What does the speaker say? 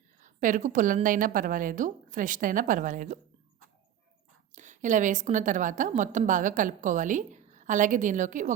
పెరుగు పుల్లందైనా పర్వాలేదు, ఫ్రెష్దైనా పర్వాలేదు. ఇలా వేసుకున్న తర్వాత మొత్తం బాగా కలుపుకోవాలి. అలాగే దీనిలోకి